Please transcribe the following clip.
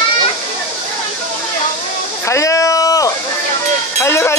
달려요! 달려, 달려!